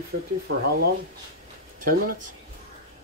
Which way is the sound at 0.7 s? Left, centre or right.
Right.